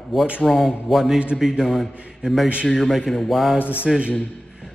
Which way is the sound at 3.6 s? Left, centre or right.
Left.